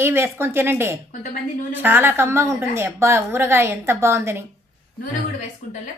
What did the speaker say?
వేసుకొని తినండి, కొంతమంది నూనె చాలా కమ్మగా ఉంటుంది. అబ్బా ఊరగాయ ఎంత బాగుందని. నూనె కూడా వేసుకుంటారు.